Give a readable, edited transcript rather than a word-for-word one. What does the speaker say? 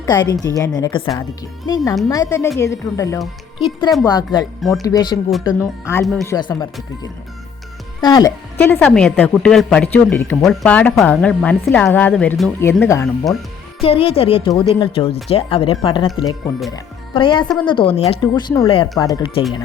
കാര്യം ചെയ്യാൻ നിനക്ക് സാധിക്കും, നീ നന്നായി തന്നെ ചെയ്തിട്ടുണ്ടല്ലോ. ഇത്തരം വാക്കുകൾ മോട്ടിവേഷൻ കൂട്ടുന്നു, ആത്മവിശ്വാസം വർദ്ധിപ്പിക്കുന്നു. 4. ചില സമയത്ത് കുട്ടികൾ പഠിച്ചുകൊണ്ടിരിക്കുമ്പോൾ പാഠഭാഗങ്ങൾ മനസ്സിലാകാതെ വരുന്നു എന്ന് കാണുമ്പോൾ ചെറിയ ചെറിയ ചോദ്യങ്ങൾ ചോദിച്ച് അവരെ പഠനത്തിലേക്ക് കൊണ്ടുവരാം. പ്രയാസമെന്ന് തോന്നിയാൽ ട്യൂഷനുള്ള ഏർപ്പാടുകൾ ചെയ്യണം.